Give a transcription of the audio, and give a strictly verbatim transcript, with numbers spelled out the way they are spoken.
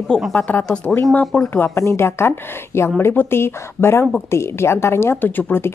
Empat ratus lima puluh dua penindakan yang meliputi barang bukti, diantaranya tujuh puluh tiga.